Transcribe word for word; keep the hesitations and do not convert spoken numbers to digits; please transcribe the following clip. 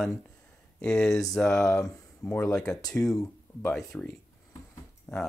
Is uh, more like a two by three. Uh,